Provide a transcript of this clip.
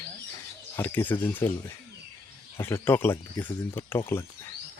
আর কিছুদিন চলবে, আসলে টক লাগবে, কিছুদিন পর টক লাগবে।